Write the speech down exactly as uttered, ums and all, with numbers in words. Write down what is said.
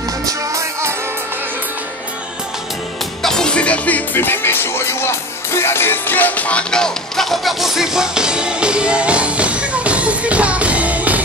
Try hard. The pussy the people, me, me show you a play this game, man, now. Lock up your pussy, man. Pussy, man.